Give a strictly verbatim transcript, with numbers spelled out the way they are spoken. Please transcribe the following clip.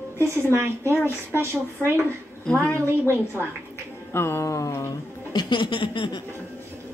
This is my very special friend, Laura Lee Winslow. Oh.